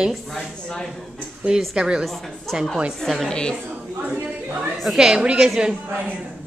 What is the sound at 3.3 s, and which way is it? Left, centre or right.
Speech, centre.